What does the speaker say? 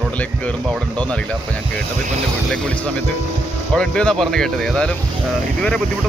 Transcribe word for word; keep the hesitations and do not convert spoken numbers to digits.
റോഡിലേക്ക് കയറുമ്പോൾ അവിടെ ഉണ്ടോയെന്ന് അറിയില്ല. അപ്പോൾ ഞാൻ കേട്ടത് ഇപ്പം എന്റെ വീട്ടിലേക്ക് വിളിച്ച സമയത്ത് അവിടെ ഉണ്ട് എന്നാണ് പറഞ്ഞ് കേട്ടത്. ഏതായാലും ഇതുവരെ ബുദ്ധിമുട്ട്.